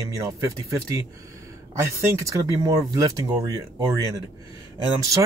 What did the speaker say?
you know, 50-50. I think it's going to be more lifting oriented. And I'm sorry.